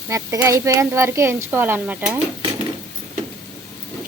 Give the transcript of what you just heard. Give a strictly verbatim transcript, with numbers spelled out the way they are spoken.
మెత్తగా అయిపోయేంత వరకు వేయించుకోవాలన్నమాట.